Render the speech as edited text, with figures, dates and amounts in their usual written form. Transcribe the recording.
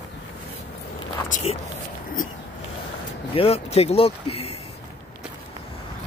Get up, take a look.